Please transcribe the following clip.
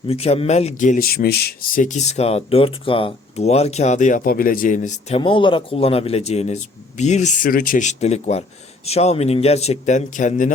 Mükemmel gelişmiş 8K, 4K duvar kağıdı yapabileceğiniz, tema olarak kullanabileceğiniz bir sürü çeşitlilik var. Xiaomi'nin gerçekten kendine